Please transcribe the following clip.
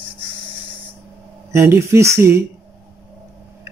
And if we see